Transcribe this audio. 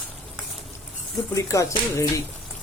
இது புளிக்காய்ச்சல் ரெடி.